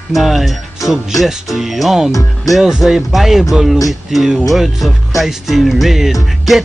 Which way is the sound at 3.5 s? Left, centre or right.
Centre.